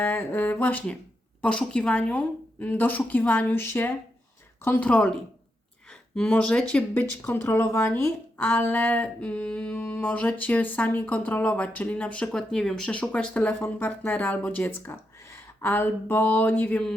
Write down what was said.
Właśnie poszukiwaniu, doszukiwaniu się kontroli. Możecie być kontrolowani, ale możecie sami kontrolować, czyli na przykład, nie wiem, przeszukać telefon partnera albo dziecka, albo, nie wiem,